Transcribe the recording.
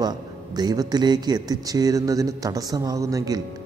ദൈവത്തിലേക്ക് എത്തിച്ചേരുന്നതിന് തടസ്സമാകുന്നെങ്കിൽ.